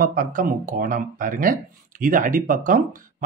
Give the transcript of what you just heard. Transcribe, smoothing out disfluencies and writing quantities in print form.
பக்க முக்கோணம். பாருங்க, இது அடிப்பக்கம்.